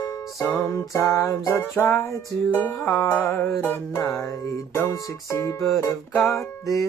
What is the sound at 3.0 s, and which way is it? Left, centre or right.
Music, left.